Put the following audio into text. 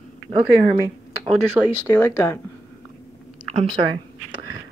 Okay, Hermie. I'll just let you stay like that. I'm sorry.